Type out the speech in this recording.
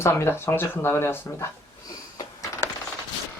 감사합니다. 정직한 나그네였습니다.